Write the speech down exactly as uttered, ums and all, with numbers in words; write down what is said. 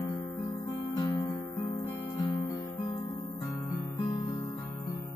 (no speech)